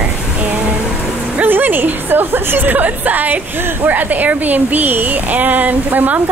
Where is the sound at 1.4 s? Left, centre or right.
Right.